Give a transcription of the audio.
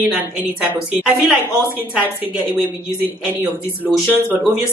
And any type of skin. I feel like all skin types can get away with using any of these lotions, but obviously